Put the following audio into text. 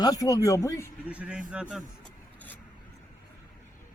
Nasıl oluyor bu iş? Bir de şuraya imza atar mısın?